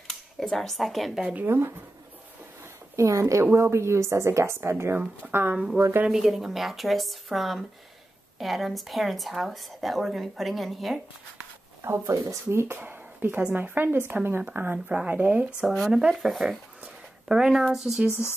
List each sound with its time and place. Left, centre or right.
0.1 s speech: centre
1.4 s a woman's voice: right
3.0 s speech: right
3.5 s a woman's voice: right
5.2 s speech: right
6.0 s speech: centre
11.8 s a woman's voice: right
12.7 s a sound: right
13.6 s a woman's voice: right
14.9 s speech: right
15.6 s speech: centre
16.8 s speech: centre